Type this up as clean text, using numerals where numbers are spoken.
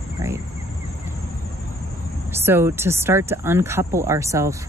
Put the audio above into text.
Right? So to start to uncouple ourselves